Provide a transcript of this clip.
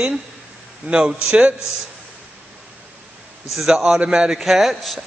No chips. This is an automatic hatch.